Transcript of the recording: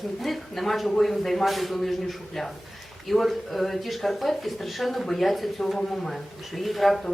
Смітник, нема чого їм займати ту нижню шухляду. І от ті шкарпетки страшенно бояться цього моменту, що їх раптом.